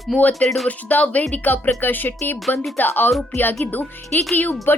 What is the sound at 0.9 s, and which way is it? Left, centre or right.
Speech, left.